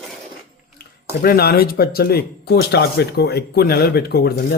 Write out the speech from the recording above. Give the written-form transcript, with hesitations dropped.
ఎప్పుడైనా non veg పచ్చళ్ళు ఎక్కువ స్టాక్ ఎక్కువ నెలలు పెట్టుకోకూడదండి.